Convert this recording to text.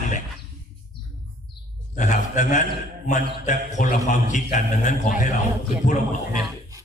แหละ นะครับ ดังนั้นมันจะคนละความคิดกันดังนั้นขอให้เราคือผู้รับเหมาเนี่ย